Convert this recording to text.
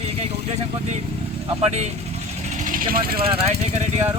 ఏకైక ఉద్దేశం కొద్దీ అప్పటి ముఖ్యమంత్రి రాజశేఖర రెడ్డి గారు.